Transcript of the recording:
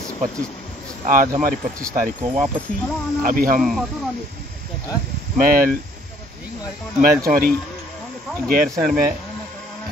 25, आज हमारी 25 तारीख को वापसी। अभी हम मैलचौरी गैरसैंण में।